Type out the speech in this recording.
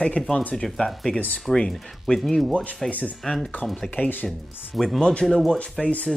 Take advantage of that bigger screen with new watch faces and complications. With modular watch faces,